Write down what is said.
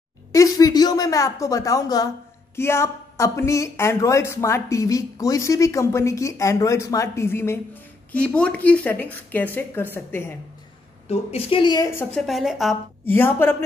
इस वीडियो में मैं आपको बताऊंगा कि आप अपनी Android smart TV, कोई सी भी कंपनी की Android smart TV में कीबोर्ड की सेटिंग्स कैसे कर सकते हैं। तो इसके लिए सबसे पहले आप यहाँ पर अपने